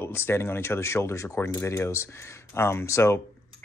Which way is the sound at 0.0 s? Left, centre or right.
Left.